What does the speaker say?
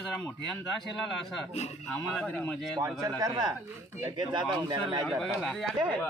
जरा मोठ्यान जा शेलाला असं आम्हाला तरी मजा येईल बघायला. स्पॉन्सर कर ना, लगेच जाता उद्या मॅच. बघायला.